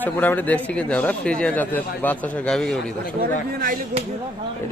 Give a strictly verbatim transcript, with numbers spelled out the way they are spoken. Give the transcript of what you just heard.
মোটামুটি দেখছি কিন্তু আমরা ফ্রিজিয়ান জাতের বাচ্চা সহ গাভী গরুটি দর্শক।